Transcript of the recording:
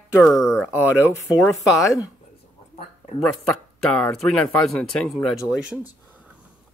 Auto, 4 of 5. Refractor. 3 9 5s and a 10. Congratulations.